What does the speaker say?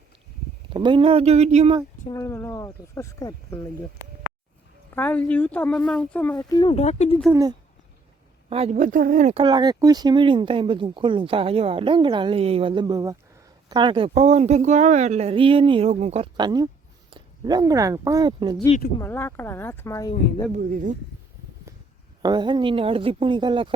તો બન્યા રહેજો વિડીયોમાં, ચેનલમાં ન હોય તો સબસ્ક્રાઈબ કરી લેજો. કાલ જે ઉતામળમાં ઉતામળમાં એટલું ઢાંકી દીધું ને, આજ બધા એને કલાકે કુસી મળીને ત્યાં બધું ખુલ્લું થાય. જો આ ડંગડા લઈ આવ્યા દબાવવા, કારણ કે પવન ભેગો આવે એટલે રીએ નહીં રોગું કરતા નહીં. ડંગડા ને પાઇપ ને જી ટૂંકમાં લાકડા હાથમાં આવ્યું દબાવી દીધું. હવે હે ને એને અડધી પૂણી કલાક.